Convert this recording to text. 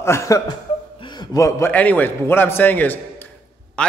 But anyways, what I'm saying is, I